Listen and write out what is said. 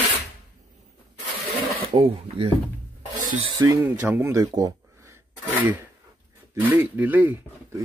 어우, 예. 스윙 잠금도 있고, 여기 릴레이도.